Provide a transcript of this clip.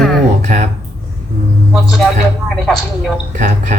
ครับ งวดที่แล้วเยอะมากเลยค่ะพี่นิว ครับ